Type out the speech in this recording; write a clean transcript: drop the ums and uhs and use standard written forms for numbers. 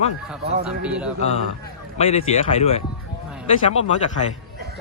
มั้ง ครับ2-3 ปีแล้ว เออไม่ได้เสียใครด้วย ไม่ครับ ได้แชมป์อ้อมน้อยจากใคร